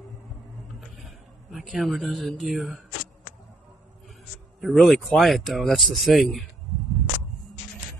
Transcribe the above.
My camera doesn't do. They're really quiet though, that's the thing.